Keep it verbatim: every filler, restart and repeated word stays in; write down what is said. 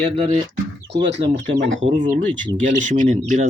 Diğerleri kuvvetle muhtemel horoz olduğu için gelişiminin biraz